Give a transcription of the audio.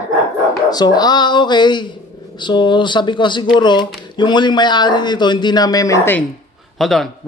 So, okay. So, sabi ko siguro, yung huling may-ari nito hindi na may maintain. Hold on.